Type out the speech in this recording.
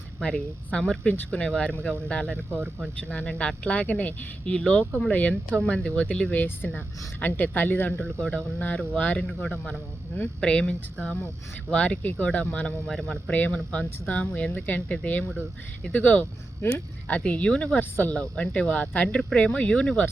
మరి సమర్పించుకునే వారిగా ఉండాలని కోరుకుంటున్నానండి. అట్లాగనే ఈ లోకంలో ఎంతోమంది వదిలివేసిన అంటే తల్లిదండ్రులు కూడా ఉన్నారు. వారిని కూడా మనము ప్రేమించుదాము. వారికి కూడా మనము మరి మన ప్రేమను పంచుదాము. ఎందుకంటే దేవుడు ఇదిగో అది యూనివర్సల్ లవ్, అంటే తండ్రి ప్రేమ యూనివర్సల్.